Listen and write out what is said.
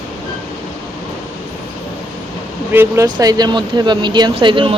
Regular সাইজের মধ্যে বা মিডিয়াম সাইজের মধ্যে।